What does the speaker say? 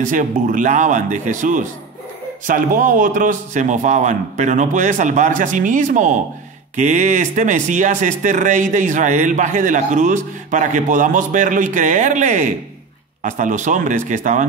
Se burlaban de Jesús. Salvó a otros, se mofaban, pero no puede salvarse a sí mismo. Que este Mesías, este Rey de Israel, baje de la cruz para que podamos verlo y creerle. Hasta los hombres que estaban